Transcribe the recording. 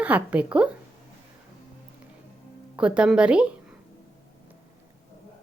ಹಾಕಬೇಕು. ಕೊತ್ತಂಬರಿ.